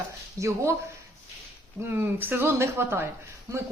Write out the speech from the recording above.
Його в сезон не вистачає. Ми